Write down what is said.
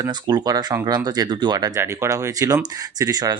School করা সংক্রান্ত যে দুটি অর্ডার জারি করা হয়েছিল সেটি সরাসরি।